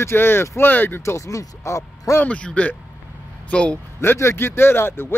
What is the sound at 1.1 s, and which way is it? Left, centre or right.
A man's voice, left.